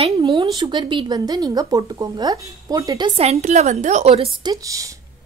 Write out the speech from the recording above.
And 3 sugar beat வந்து நீங்கள் போட்டுக்கோங்க. போட்டுட்டு சென்டரில் வந்து ஒரு ஸ்டிச்.